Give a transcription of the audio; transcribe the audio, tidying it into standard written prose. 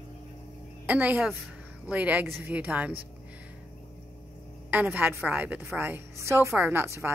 And they have laid eggs a few times and have had fry, but the fry so far have not survived.